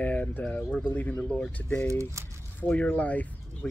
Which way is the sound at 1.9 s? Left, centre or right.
Right.